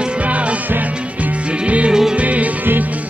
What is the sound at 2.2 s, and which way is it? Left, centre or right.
Music, right.